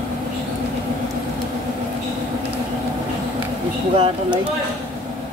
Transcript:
পোকাটা নাই।